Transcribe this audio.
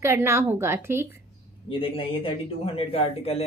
करना होगा, ठीक। ये देख लें, ये 3200 का आर्टिकल है।